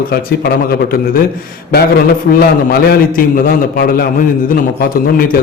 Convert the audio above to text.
காட்சி படமாக்கப்பட்டிருந்தது. பேக்ரவுண்டில் ஃபுல்லாக அந்த மலையாளி தீமில் தான் அந்த பாடலை அமைஞ்சிருந்தது. நம்ம பார்த்துருந்தோம். நேற்று.